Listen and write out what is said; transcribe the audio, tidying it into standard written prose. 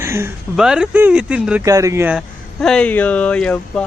பர்ஃபி வித்துன்னு இருக்காருங்க. ஐயோ எப்பா.